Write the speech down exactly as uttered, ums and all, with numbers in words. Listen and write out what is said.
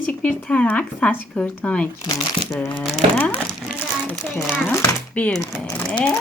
Küçük bir tarak, saç kurutma makinesi. Bakın. Bir de.